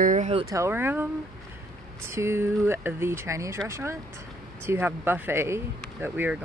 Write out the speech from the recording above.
Hotel room to the Chinese restaurant to have buffet that we are